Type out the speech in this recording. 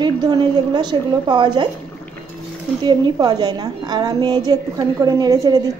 ধনে যেগুলো সেগুলো পাওয়া যায়, কিন্তু এমনি পাওয়া যায় না। আর আমি এই যে একটুখানি করে নেড়ে চেড়ে দিচ্ছি।